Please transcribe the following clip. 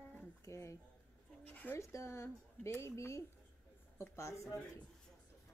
Okay. Where's the baby opossum? Okay.